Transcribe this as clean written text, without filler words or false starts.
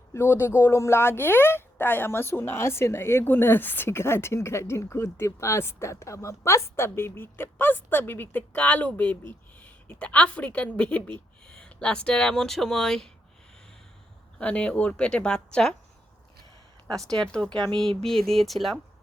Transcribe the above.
রোদে গরম লাগে, তাই আমার সোনা আসে না। এগুলো আসছে গার্ডেন গার্ডেন করতে। পাস্তা আমার পাস্তা বেবি, একটা পাস্তা বেবি, একটা কালো বেবি, একটা African baby. Last year এমন সময় মানে ওর পেটে বাচ্চা, লাস্ট ইয়ার তো ওকে আমি বিয়ে দিয়েছিলাম।